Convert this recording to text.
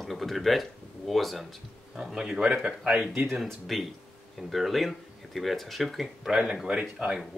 Употреблять wasn't. Многие говорят как I didn't be in Berlin. Это является ошибкой. Правильно говорить I